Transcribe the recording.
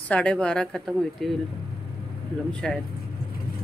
12:30 ख़त्म हुई थी फिल्म शायद।